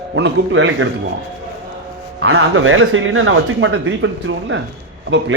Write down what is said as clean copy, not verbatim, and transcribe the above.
உன்னை கூப்பிட்டு வேலைக்கு எடுத்துக்குவோம். ஆனால் அங்கே வேலை செய்யலைன்னா நான் வச்சுக்க மாட்டேன், திருப்பி அனுப்பிச்சிருவோம்ல. அப்போ.